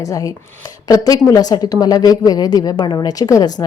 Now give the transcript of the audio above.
आहे. प्रत्येक मुलासाठी तुम्हाला वेगवेगळे दिवे बनवण्याची गरज नाही.